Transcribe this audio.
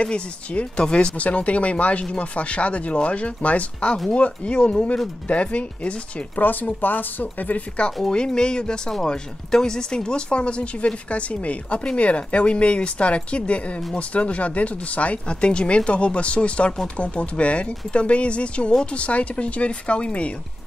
Existir. Talvez você não tenha uma imagem de uma fachada de loja, mas a rua e o número devem existir. Próximo passo é verificar o e-mail dessa loja. Então existem duas formas de a gente verificar esse e-mail. A primeira é o e-mail estar aqui mostrando já dentro do site, atendimento@sulstore.com.br, e também existe um outro site para a gente verificar o e-mail.